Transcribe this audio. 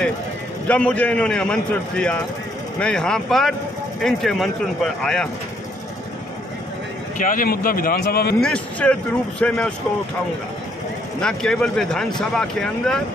जब मुझे इन्होंने आमंत्रित किया, मैं यहाँ पर इनके आमंत्रण पर आया हूँ। क्या ये मुद्दा विधानसभा में? निश्चित रूप से मैं उसको उठाऊंगा, न केवल विधानसभा के अंदर।